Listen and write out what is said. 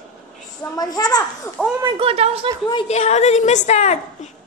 Somebody header! Oh my god, that was like right there. How did he miss that?